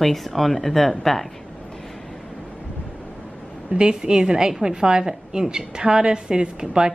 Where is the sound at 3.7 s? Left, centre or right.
Centre.